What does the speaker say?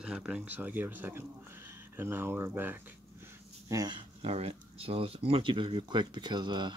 Happening, so I gave it a second, and now we're back. Yeah, alright. So I'm gonna keep this review quick because